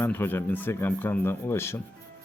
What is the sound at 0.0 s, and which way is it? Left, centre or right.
Speech, centre.